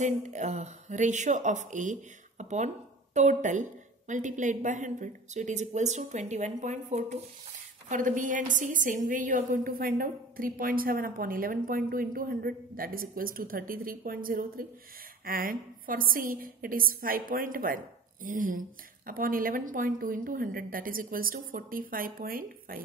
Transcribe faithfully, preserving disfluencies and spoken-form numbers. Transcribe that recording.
Uh, ratio of A upon total multiplied by one hundred. So it is equals to twenty-one point four two. For the B and C, same way you are going to find out three point seven upon eleven point two into one hundred, that is equals to thirty-three point zero three. And for C, it is five point one upon eleven point two into one hundred, that is equals to forty-five point five.